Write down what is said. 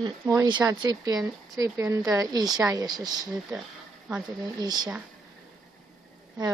摸一下这边，这边的腋下也是湿的，啊，这边腋下，还有。